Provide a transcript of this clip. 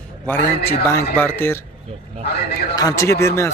Variantchi, bank, barter? Yo'q, naqd. Qanchaga bermayapsiz?